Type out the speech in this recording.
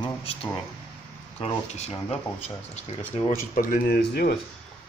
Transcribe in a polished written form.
Ну что, короткий сильно, да, получается штырь. Если его чуть подлиннее сделать,